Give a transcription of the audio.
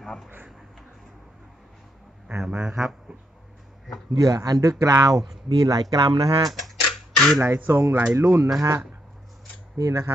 ครับ มาครับ เหยื่อ Underground มีหลายกรัมนะฮะ มีหลายทรงหลายรุ่นนะฮะ นี่นะครับ